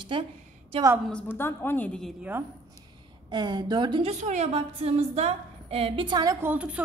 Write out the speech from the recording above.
Cevabımız buradan 17 geliyor. Dördüncü soruya baktığımızda bir tane koltuk.